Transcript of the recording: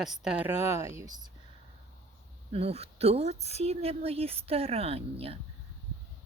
Стараюсь. Ну, хто ціне мої старання?